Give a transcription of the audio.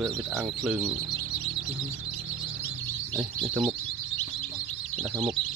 វាអាំងភ្លើងនេះទៅមុខដាក់ខាងមុខ។